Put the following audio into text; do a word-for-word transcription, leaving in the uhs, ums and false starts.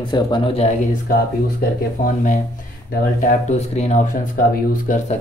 से ओपन हो जाएगी, जिसका आप यूज़ करके फ़ोन में double tap to screen options का भी यूज़ कर सकते।